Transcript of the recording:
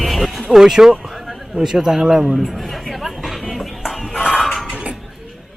ओशो, ओशो चांगला आहे म्हणून.